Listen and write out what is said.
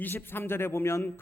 23절에 보면.